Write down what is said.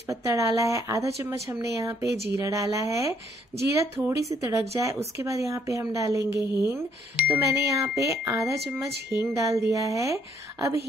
पत्ता डाला है, आधा चम्मच हमने यहाँ पे जीरा डाला है। जीरा थोड़ी सी तड़क जाए उसके बाद यहाँ पे हम डालेंगे हींग। तो मैंने यहाँ पे आधा चम्मच हींग डाल दिया है। अब।